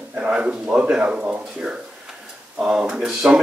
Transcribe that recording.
And I would love to have a volunteer. If somebody